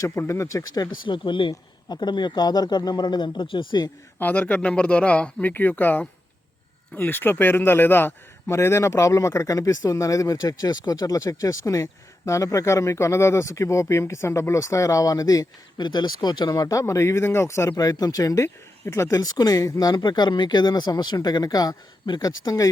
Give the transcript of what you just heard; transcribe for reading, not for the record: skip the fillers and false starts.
చెప్పి ఉంటుంది. చెక్ స్టేటస్లోకి వెళ్ళి అక్కడ మీ యొక్క ఆధార్ కార్డ్ నెంబర్ అనేది ఎంటర్ చేసి ఆధార్ కార్డ్ నెంబర్ ద్వారా మీకు యొక్క లిస్ట్లో పేరుందా లేదా, మరి ఏదైనా ప్రాబ్లం అక్కడ కనిపిస్తుందా అనేది మీరు చెక్ చేసుకోవచ్చు. అట్లా చెక్ చేసుకుని దాని ప్రకారం మీకు అన్నదాత సుఖీభవ, పిఎం కిసాన్ డబ్బులు వస్తాయా రావా అనేది మీరు తెలుసుకోవచ్చు అనమాట. మరి ఈ విధంగా ఒకసారి ప్రయత్నం చేయండి. ఇట్లా తెలుసుకుని దాని ప్రకారం మీకు ఏదైనా సమస్య ఉంటే కనుక మీరు ఖచ్చితంగా.